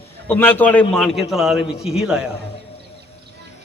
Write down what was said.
ओह् में थुआढ़े मानके तलाऽ दे बिच ही लाया हा।